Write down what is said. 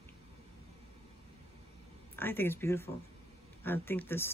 I think it's beautiful. I think this